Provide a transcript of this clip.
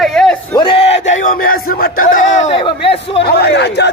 இயேசு. ஒரே தெய்வம் இயேசு மட்டும்தான். ஒரே தெய்வம் இயேசு ஒருவரே. அவர் ராஜா.